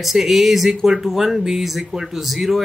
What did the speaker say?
Let's say A is equal to 1, B is equal to 0.